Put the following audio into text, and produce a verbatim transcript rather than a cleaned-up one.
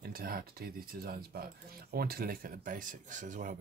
into how to do these designs, but I want to look at the basics as well.